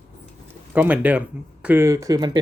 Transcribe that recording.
ก็เหมือนเดิม คือมันเป็น